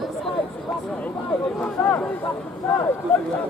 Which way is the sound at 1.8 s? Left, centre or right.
Left.